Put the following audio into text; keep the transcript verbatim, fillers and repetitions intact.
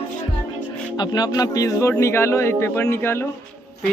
अपना अपना piece board निकालो, एक पेपर निकालो।